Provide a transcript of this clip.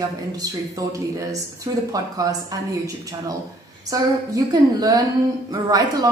Of industry thought leaders through the podcast and the YouTube channel. So you can learn right along.